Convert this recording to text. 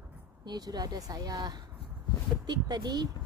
Ini sudah ada saya petik tadi.